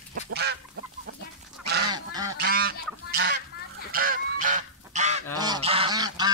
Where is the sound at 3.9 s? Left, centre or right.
Right.